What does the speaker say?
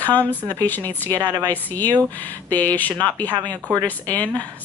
Comes and the patient needs to get out of ICU, they should not be having a Cordis in.